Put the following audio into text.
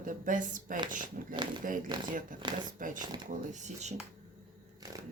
Безпечно для людей, для діток. Безпечно, коли січень.